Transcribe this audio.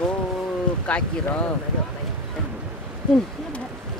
O, kaki ro.